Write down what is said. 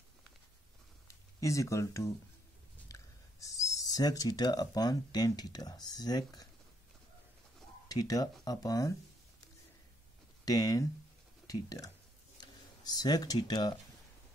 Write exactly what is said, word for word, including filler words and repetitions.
Is equal to sec theta upon tan theta, sec theta upon tan theta. Sec theta.